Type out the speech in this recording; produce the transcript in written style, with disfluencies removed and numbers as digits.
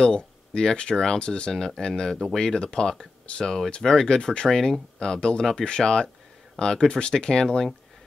The extra ounces and the weight of the puck. So it's very good for training, building up your shot, good for stick handling.